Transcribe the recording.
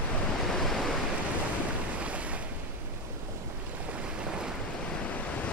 (no speech)